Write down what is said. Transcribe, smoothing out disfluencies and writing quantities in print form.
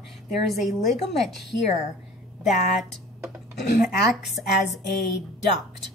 There is a ligament here that acts as a duct.